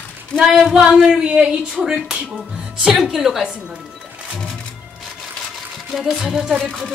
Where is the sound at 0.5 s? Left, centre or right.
Centre.